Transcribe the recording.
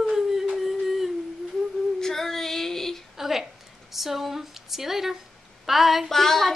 Journey. Okay, so see you later. Bye. Bye.